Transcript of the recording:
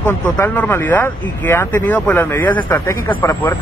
Con total normalidad y que han tenido pues las medidas estratégicas para poder.